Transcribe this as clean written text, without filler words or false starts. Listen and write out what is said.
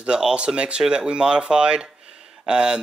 The ALSA mixer that we modified.